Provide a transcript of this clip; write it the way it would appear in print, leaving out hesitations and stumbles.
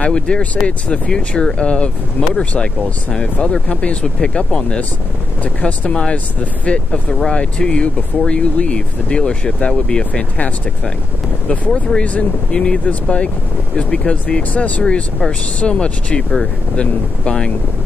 I would dare say it's the future of motorcycles. If other companies would pick up on this to customize the fit of the ride to you before you leave the dealership, that would be a fantastic thing. The fourth reason you need this bike is because the accessories are so much cheaper than buying